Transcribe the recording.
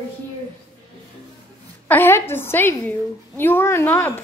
Here. I had to save you. You are not a